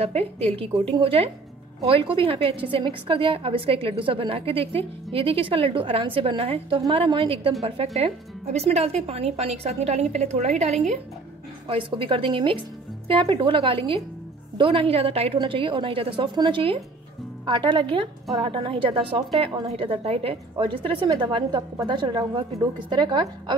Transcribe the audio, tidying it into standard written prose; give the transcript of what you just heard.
पे तेल की कोटिंग हो जाए। ऑयल को भी यहाँ पे अच्छे से मिक्स कर दिया। अब इसका एक लड्डू सा बना के देखते हैं। ये देखिए इसका लड्डू आराम से बना है। तो हमारा मोयन एकदम परफेक्ट है। अब इसमें डालते हैं पानी। पानी एक साथ नहीं डालेंगे, पहले थोड़ा ही डालेंगे और इसको भी कर देंगे मिक्स। तो यहाँ पे डो लगा लेंगे। डो ना ही ज़्यादा टाइट होना चाहिए और ना ही ज़्यादा सॉफ्ट होना चाहिए। आटा लग गया और आटा ना ही ज़्यादा सॉफ्ट है और ना ही ज़्यादा टाइट है। और जिस तरह से मैं दबा रही हूँ तो आपको पता चल रहा होगा कि डो किस तरह का है। अब